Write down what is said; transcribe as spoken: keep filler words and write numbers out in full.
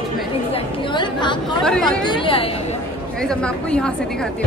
में। एग्जैक्टली। और और अकेले आए हैं। गाइस अब मैं आपको यहाँ से दिखाती हूँ।